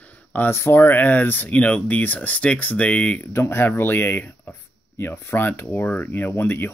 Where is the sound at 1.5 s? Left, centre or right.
Left.